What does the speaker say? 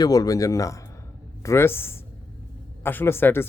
বলবেন যে না, ড্রেস আসলে।